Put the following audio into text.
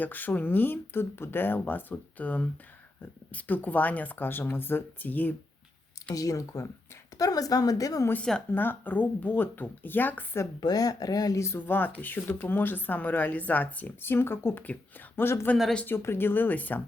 Якщо ні, тут буде у вас от спілкування, скажімо, з цією жінкою. Тепер ми з вами дивимося на роботу, як себе реалізувати, що допоможе самореалізації. Сімка кубків. Може б, ви нарешті оприділилися?